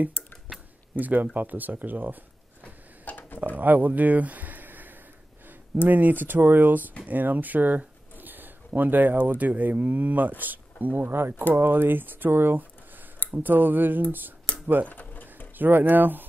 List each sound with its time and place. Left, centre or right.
0.9 s speech: right
2.6 s tick-tock: left
3.5 s a sound: right
5.9 s speech: right
14.9 s a sound: left
15.5 s speech: right